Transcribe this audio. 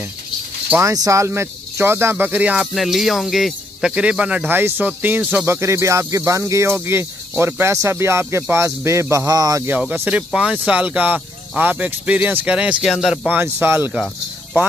5 साल में 14 बकरियां आपने ली होंगी, तकरीबन 250-300 बकरी भी आपकी बन गई होगी और पैसा भी आपके पास बेबहा आ गया होगा। सिर्फ 5 साल का आप एक्सपीरियंस करें इसके अंदर, 5 साल का।